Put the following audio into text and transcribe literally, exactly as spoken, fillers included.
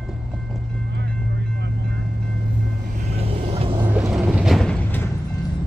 All right, thirty-five hundred.